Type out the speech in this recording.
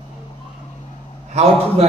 How to